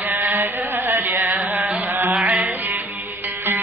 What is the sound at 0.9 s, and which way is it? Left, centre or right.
Music, right.